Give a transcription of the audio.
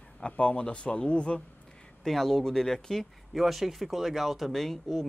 A palma da sua luva. Tem a logo dele aqui. Eu achei que ficou legal também o